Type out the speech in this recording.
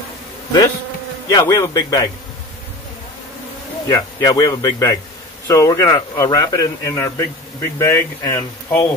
This? Yeah, we have a big bag. Yeah, we have a big bag. So we're gonna wrap it in our big, big bag and haul.